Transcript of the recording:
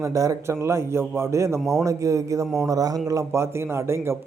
டைரக்ஷன்லாம் அப்படியே அந்த மௌன கீதம் மௌன ராகங்கள்லாம் பார்த்தீங்கன்னா அடேங்கப்பா.